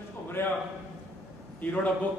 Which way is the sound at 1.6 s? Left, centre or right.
Left.